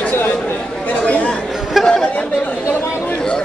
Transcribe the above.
Pero voy a dar la bienvenida.